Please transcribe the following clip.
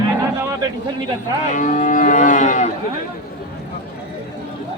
বেটি।